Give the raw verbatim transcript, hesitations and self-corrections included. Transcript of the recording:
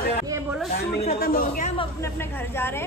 ये बोलो शूट खत्म हो गया, हम अपने अपने घर जा रहे हैं।